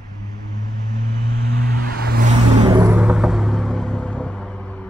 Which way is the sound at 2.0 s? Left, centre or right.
Right.